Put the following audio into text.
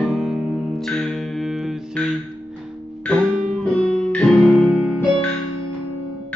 1, 2, 3, 4.